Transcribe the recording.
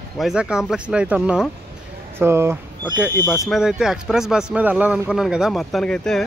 వైజాగ్ కాంప్లెక్స్లో అయితే ఉన్నాం. సో ఓకే, ఈ బస్ మీద అయితే ఎక్స్ప్రెస్ బస్ మీద వెళ్ళాలనుకున్నాను కదా, మొత్తానికైతే.